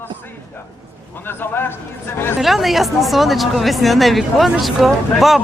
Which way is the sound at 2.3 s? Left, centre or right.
Centre.